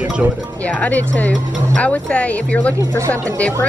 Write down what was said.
Enjoyed it. Yeah, I did too. I would say if you're looking for something different,